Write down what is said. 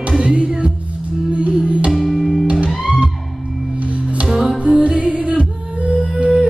He left me. I thought that it